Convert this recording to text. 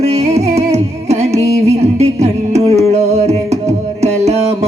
കനിവിന്റെ കണ്ണുള്ളോരെ കലാമ.